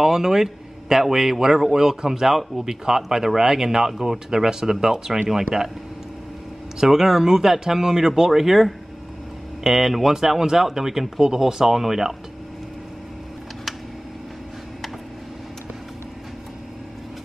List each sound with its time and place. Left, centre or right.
0.0 s a man's voice: centre
6.8 s a man's voice: centre